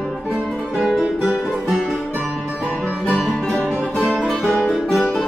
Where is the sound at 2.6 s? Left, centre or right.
Left.